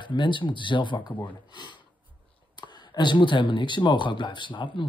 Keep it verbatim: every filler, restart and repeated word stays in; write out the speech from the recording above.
De mensen moeten zelf wakker worden. En ze moeten helemaal niks, ze mogen ook blijven slapen.